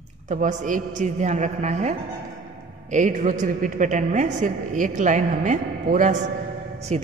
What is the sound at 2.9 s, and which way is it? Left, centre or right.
A woman's voice, right.